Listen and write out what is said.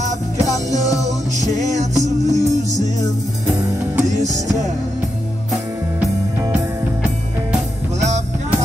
I've got no chance of losing this time. Well, I've got.